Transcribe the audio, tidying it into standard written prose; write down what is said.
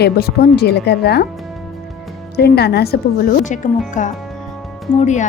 Table spoon జీలకర్ర, 2 అనాస పువ్వులు, చెక్క ముక్క, 3.